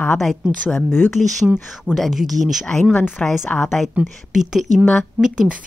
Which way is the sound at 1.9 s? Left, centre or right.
Centre.